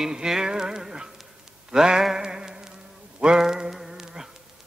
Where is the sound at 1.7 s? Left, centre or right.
Centre.